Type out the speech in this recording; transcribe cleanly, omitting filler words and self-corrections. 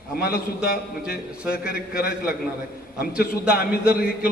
आम्हाला सुद्धा म्हणजे सहकार्य करायच लागणार आहे. आमचे सुद्धा आम्ही जर हे केलं.